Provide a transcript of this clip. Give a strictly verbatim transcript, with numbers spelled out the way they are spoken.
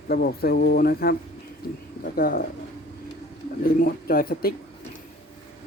ระบบ servo นะครับ แล้วก็ รีโมทจอยสติ๊ก